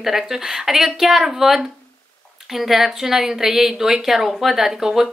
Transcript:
Interacțiune. Adică chiar văd interacțiunea dintre ei doi, chiar o văd, adică o văd.